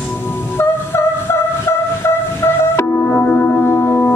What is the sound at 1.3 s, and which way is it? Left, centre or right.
Train, left.